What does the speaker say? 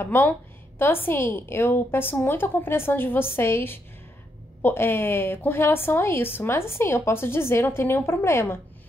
Bom? Então, assim, eu peço muito a compreensão de vocês com relação a isso. Mas, assim, eu posso dizer, não tem nenhum problema.